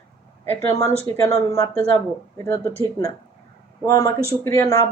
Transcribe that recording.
একটা মানুষকে কেন আমি মারতে যাব, এটা তো ঠিক না। ও আমাকে শুক্রিয়া না।